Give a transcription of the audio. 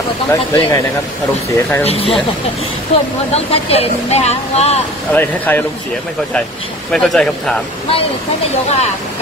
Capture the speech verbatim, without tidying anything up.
แล้วแล้วยังไงนะครับ อารมณ์เสียใครอารมณ์เสีย ควรควรต้องชัดเจนไหมคะว่า อะไรนะใครอารมณ์เสียไม่เข้าใจ ไม่เข้าใจคำถาม ไม่ท่านนายกอ่ะ